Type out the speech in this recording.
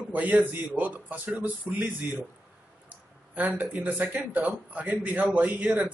Y as 0, the first term is fully 0. And in the second term, again we have y here and